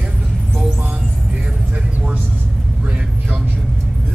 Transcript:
And Beaumont and Teddy Morse's Grand Junction.